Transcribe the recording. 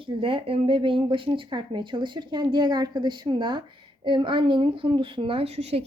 Şekilde bebeğin başını çıkartmaya çalışırken diğer arkadaşım da annenin fundusundan şu şekilde.